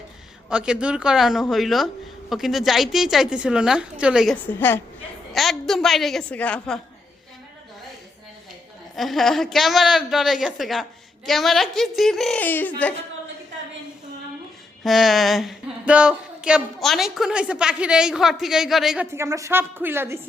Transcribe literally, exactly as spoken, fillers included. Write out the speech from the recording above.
ওকে দূর করানো হইল, ও কিন্তু যাইতেই চাইতেছিল না, চলে গেছে। হ্যাঁ, একদম বাইরে গেছে গা আপা, ক্যামেরার ডরে গেছে গা। ক্যামেরা কি জিনিস দেখ। হ্যাঁ, তো অনেকক্ষণ হয়েছে পাখিরা এই ঘর থেকে এই ঘর, এই ঘর থেকে আমরা সব খুইলা দিছি।